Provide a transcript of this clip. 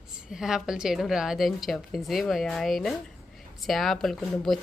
చేపలు చేయడం రాదని చెప్పేసి మా ఆయన చేపలు కొన్ని.